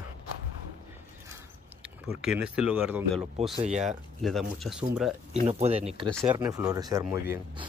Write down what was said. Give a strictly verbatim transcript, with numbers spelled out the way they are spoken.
Porque en este lugar donde lo puse ya le da mucha sombra y no puede ni crecer ni florecer muy bien.